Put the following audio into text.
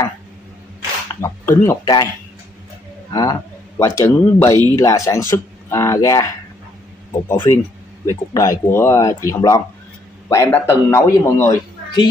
Ngọc Đính Ngọc Trai đó. Và chuẩn bị là sản xuất ra một bộ phim về cuộc đời của chị Hồng Loan. Và em đã từng nói với mọi người khi.